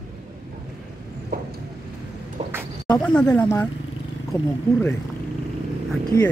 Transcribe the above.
Sabana de la Mar, como ocurre aquí.